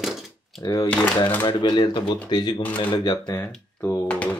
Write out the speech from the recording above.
ये डायनामाइट बेलियल तो बहुत तेज़ी घूमने लग जाते हैं, तो।